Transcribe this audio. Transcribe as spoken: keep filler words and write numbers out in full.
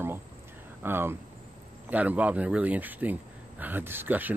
Um, got involved in a really interesting uh, discussion.